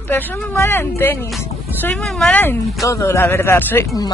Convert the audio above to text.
Pero soy muy mala en tenis. Soy muy mala en todo, la verdad. Soy